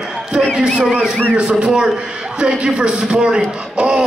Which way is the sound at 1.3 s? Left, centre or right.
Right.